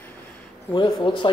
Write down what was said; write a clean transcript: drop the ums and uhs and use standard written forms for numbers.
With looks like